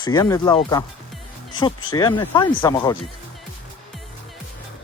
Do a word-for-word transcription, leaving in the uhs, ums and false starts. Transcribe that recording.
Przyjemny dla oka. Przód przyjemny, fajny samochodzik.